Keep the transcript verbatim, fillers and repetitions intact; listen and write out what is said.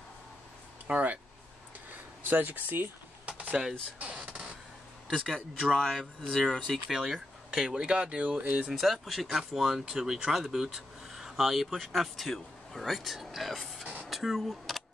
Alright, so as you can see, it says diskette drive zero seek failure. Okay, what you gotta do is instead of pushing F one to retry the boot, uh, you push F two. Alright, F two.